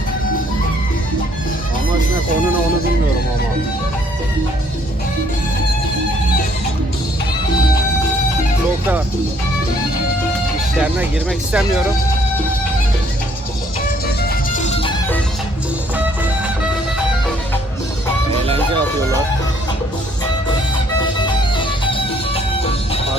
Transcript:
Amaç ne, konu ne onu bilmiyorum ama. Çok da işlerine girmek istemiyorum. Eğlence yapıyorlar.